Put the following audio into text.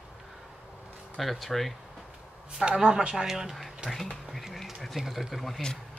I got 3. I want my shiny one. Ready? Ready, ready? I think I got a good one here.